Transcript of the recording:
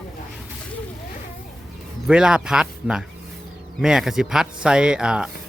เวลาผัดนะ แม่ก็สิผัดใส่